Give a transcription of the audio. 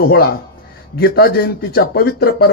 सोहळा गीता जयंतीच्या पवित्र.